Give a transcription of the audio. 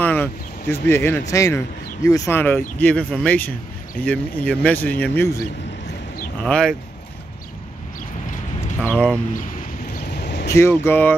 To just be an entertainer. You were trying to give information in your message and your music. All right. Kill God.